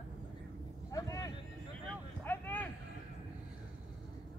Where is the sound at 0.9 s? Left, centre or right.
Centre.